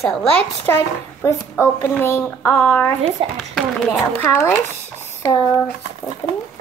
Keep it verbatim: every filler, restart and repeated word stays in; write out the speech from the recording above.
So let's start with opening our Is this actual nail polish. So let's open it.